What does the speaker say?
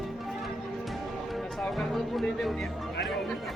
सावकार.